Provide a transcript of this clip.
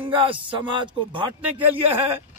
समाज को बांटने के लिए है।